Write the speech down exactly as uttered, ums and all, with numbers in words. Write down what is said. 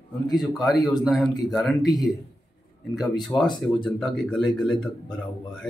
उनकी जो कार्य योजना है, उनकी गारंटी है, इनका विश्वास है, वो जनता के गले गले तक भरा हुआ है।